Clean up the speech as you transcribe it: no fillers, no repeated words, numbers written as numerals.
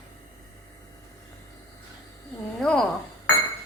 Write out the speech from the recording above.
ಇನ್ನು.